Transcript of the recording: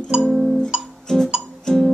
(no speech)